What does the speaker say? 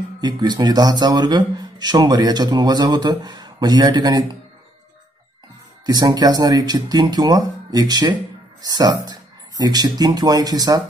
21, म्हणजे 10चा वर्ग 100 याच्यातून वजा होतं, म्हणजे या ठिकाणी ती संख्या असणार 103 किंवा 107, 103 किंवा 107.